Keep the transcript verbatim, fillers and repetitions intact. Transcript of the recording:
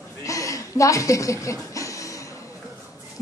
Nej.